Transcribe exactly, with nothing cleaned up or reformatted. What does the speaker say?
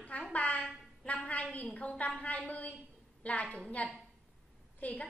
Tháng ba năm hai nghìn không trăm hai mươi là Chủ nhật thì các.